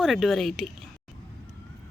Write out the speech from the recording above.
Red variety.